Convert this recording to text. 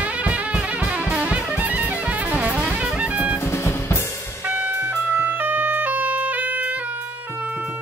(no speech)